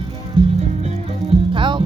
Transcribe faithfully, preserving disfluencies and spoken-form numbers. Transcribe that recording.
เขา